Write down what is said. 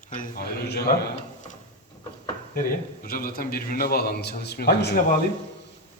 Hayır. Hayır hocam Ha? ya. Nereye? Hocam zaten birbirine bağlandı, çalışmıyor. Hangisine bağlayayım?